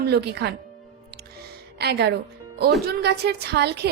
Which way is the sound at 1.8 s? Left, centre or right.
Right.